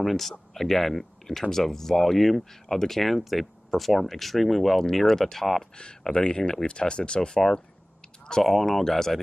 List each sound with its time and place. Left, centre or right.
0.0 s speech: centre
5.8 s speech: left
8.5 s speech: centre